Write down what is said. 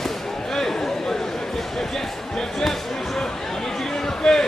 Hey, jab, jab, jab, Felicia. I need you to get in her face.